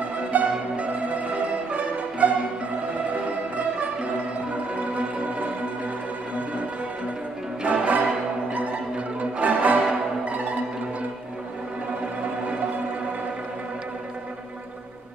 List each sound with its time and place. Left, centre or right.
0.3 s music: right
7.6 s music: right